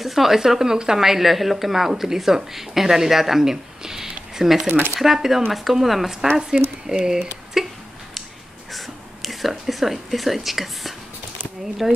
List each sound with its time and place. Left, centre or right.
0.0 s a woman's voice: centre
6.5 s a woman's voice: centre
7.6 s hiccup: centre
8.7 s a woman's voice: centre